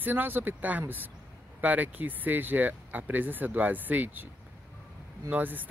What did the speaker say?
Se nós optarmos para que seja a presença do azeite, nós